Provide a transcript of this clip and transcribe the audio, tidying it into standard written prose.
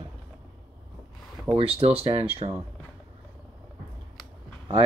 But we're still standing strong. I